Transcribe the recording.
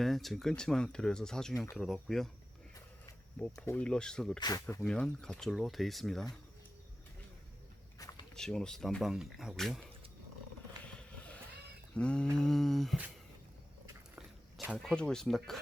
네, 지금 끈치마 형태로 해서 사중 형태로 넣었고요. 뭐 보일러 시설도 이렇게 옆에 보면 갓줄로 돼 있습니다. 지오노스 난방하고요. 잘 커주고 있습니다.